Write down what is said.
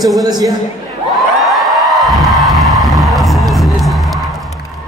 Still with us yet? Listen, listen, listen.